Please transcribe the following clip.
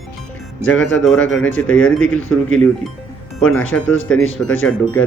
जगाचा दौरा करण्याची तयारी देखील सुरू केली होती. पण अशातच त्यांनी स्वतःच्या डोक्यात.